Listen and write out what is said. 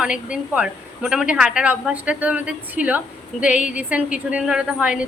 অনেক দিন পর মোটামুটি হাঁটার অভ্যাসটা তো আমাদের ছিল, কিন্তু এই রিসেন্ট কিছুদিন ধরে তো হয়নি।